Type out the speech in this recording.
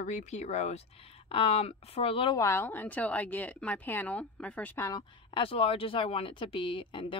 Repeat rows for a little while until I get my panel, my first panel, as large as I want it to be, and then